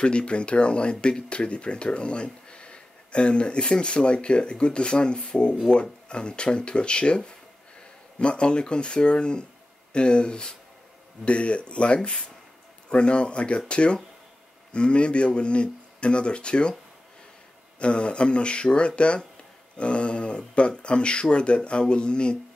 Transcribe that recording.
3D printer online, BigTreeTech printer online. And it seems like a good design for what I'm trying to achieve. My only concern is the legs. Right now I got two. Maybe I will need another two. I'm not sure at that, but I'm sure that I will need